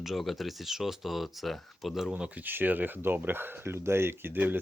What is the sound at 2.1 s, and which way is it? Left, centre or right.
Speech, right.